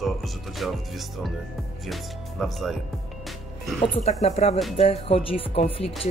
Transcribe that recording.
To, że to działa w dwie strony, więc nawzajem. O co tak naprawdę chodzi w konflikcie?